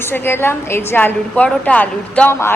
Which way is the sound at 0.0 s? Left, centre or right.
Centre.